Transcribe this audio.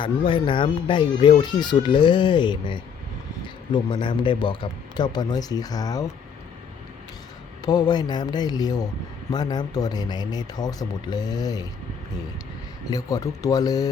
ฉันว่ายน้ำได้เร็วที่สุดเลยนะ ลูกม้าน้ำได้บอกกับเจ้าปลาน้อยสีขาว เพราะว่ายน้ำได้เร็วม้าน้ำตัวไหนๆในท้องสมุทรเลยนี่ เร็วกว่าทุกตัวเล